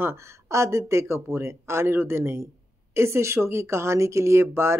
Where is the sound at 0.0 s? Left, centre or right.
Right.